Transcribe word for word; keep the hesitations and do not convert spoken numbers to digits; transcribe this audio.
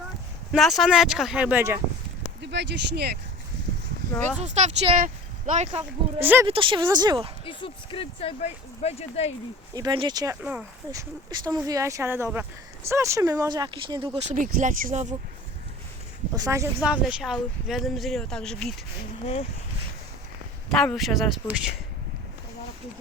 Na saneczkach jak będzie. Gdy będzie śnieg. No. Więc zostawcie lajka w górę Żeby to się wydarzyło. I subskrypcja i be- będzie daily. I będziecie, no, już, już to mówiłeś, ale dobra. Zobaczymy, może jakiś niedługo subik wleci znowu. Ostatnio dwa wleciały w jednym dniu, także git. Mhm. Tam bym chciał zaraz pójść.